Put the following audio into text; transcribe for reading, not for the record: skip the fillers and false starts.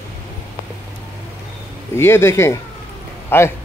ये देखें, आए।